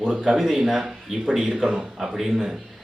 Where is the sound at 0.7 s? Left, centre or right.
Right.